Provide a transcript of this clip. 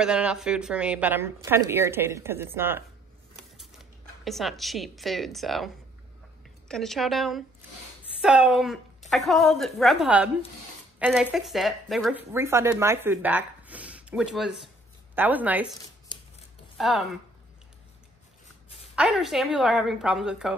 Than enough food for me, but I'm kind of irritated because it's not cheap food, so gonna chow down. So I called Grubhub and they fixed it. They refunded my food back, which was, that was nice. I understand people are having problems with